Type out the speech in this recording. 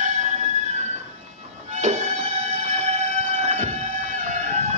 (no speech)